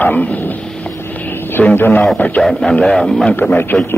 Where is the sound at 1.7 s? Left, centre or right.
Left.